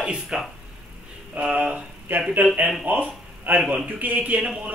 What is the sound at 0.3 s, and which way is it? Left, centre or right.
A man's voice, centre.